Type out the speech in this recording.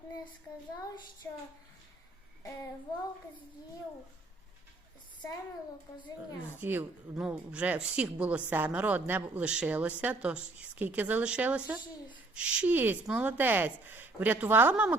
Не сказав, що вовк з'їв семеро козенят. З'їв, ну, вже всіх було семеро, одне лишилося, то скільки залишилося? Шість. Шість, молодець. Врятувала мама?